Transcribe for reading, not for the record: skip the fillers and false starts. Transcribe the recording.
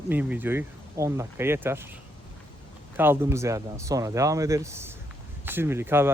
Videoyu 10 dakika yeter. Kaldığımız yerden sonra devam ederiz. Şimdilik haber.